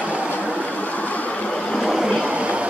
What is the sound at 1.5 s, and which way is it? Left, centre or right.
Vehicle, left.